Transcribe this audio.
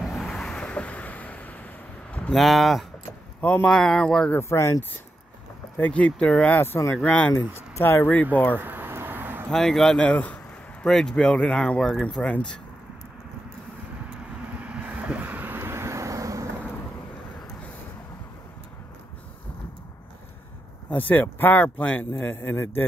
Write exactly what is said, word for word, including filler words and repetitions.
Nah, all my iron worker friends, they keep their ass on the ground and tie rebar. I ain't got no bridge building iron working friends. I see a power plant in the, in the distance.